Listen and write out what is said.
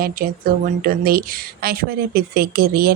చేస్తూ ఉంటుంది. ఐశ్వర్య పిస్సికి రియల్.